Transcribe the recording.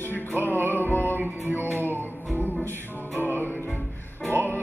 Çıkamam yokuşları.